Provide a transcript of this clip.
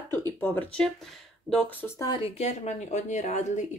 I povrće, dok su stari Germani od nje radili i